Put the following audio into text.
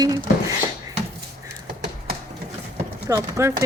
Proper.